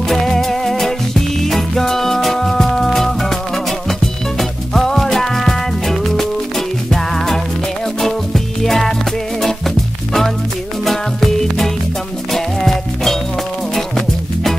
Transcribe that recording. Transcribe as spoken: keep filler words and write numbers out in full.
Where she's gone. But all I know is I'll never be happy until my baby comes back home.